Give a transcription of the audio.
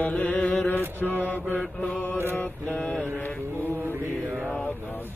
രക്ഷപ്പെട്ടോരക്ലരെ കൂടിയ.